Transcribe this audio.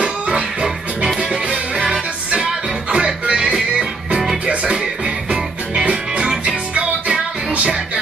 And I decided quickly, yes I did, to just go down and check.